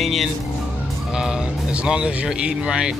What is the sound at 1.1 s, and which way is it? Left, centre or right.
Speech, centre.